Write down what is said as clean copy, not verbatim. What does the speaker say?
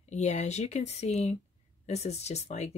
Yeah, as you can see, this is just like